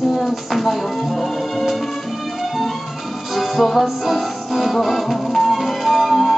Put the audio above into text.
Sens mają też trzy słowa sensu.